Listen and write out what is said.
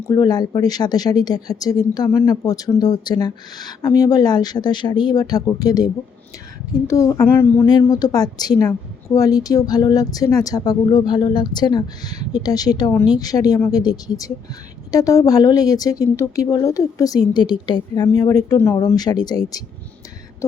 অনেকগুলো লাল পাড়ে সাদা শাড়ি দেখাচ্ছে, কিন্তু আমার না পছন্দ হচ্ছে না। আমি আবার লাল সাদা শাড়ি এবার ঠাকুরকে দেবো, কিন্তু আমার মনের মতো পাচ্ছি না। কোয়ালিটিও ভালো লাগছে না, ছাপাগুলোও ভালো লাগছে না। এটা সেটা অনেক শাড়ি আমাকে দেখিয়েছে, এটা তাও ভালো লেগেছে, কিন্তু কী বলো তো, একটু সিনথেটিক টাইপের। আমি আবার একটু নরম শাড়ি চাইছি। তো।